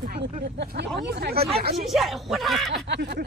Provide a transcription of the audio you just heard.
你穿皮鞋，胡茬。